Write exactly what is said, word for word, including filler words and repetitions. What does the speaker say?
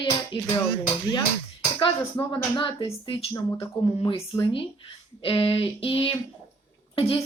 Ідеологія, яка заснована на атеїстичному такому мисленні. Е, І дійсно.